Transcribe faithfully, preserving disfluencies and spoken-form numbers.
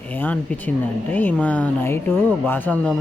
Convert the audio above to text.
ఏమనిపించింది అంటే ఈమె నైటు బాసనలు తోమే.